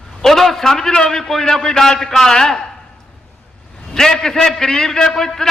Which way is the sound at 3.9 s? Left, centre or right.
Centre.